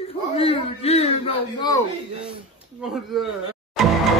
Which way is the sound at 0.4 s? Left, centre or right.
Centre.